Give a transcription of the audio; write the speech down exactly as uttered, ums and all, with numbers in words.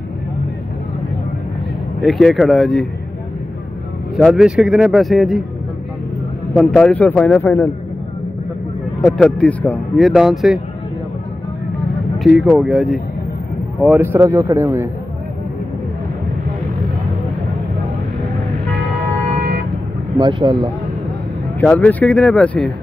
एक ये खड़ा है जी। शायद भाई इसके कितने पैसे हैं जी? पैंतालीस और फाइनल फाइनल अट्ठतीस का। ये दांत से ठीक हो गया जी। और इस तरफ जो खड़े हुए हैं माशाल्लाह। शायद भाई इसके कितने पैसे हैं?